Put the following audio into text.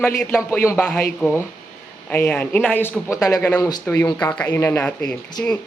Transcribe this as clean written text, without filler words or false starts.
Maliit lang po yung bahay ko. Ayan, inayos ko po talaga ng gusto yung kakainan natin. Kasi